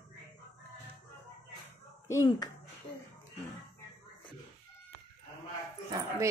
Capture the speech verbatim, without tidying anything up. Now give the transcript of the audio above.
Ink. हां.